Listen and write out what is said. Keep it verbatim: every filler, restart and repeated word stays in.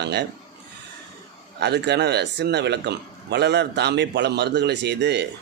அதுக்கான சின்ன விளக்கம். வள்ளலார் தாமே பல மருந்துகளை செய்து.